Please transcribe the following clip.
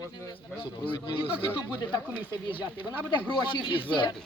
Супровідні І доки тут буде та комісія в'їжджати, вона буде гроші звідси.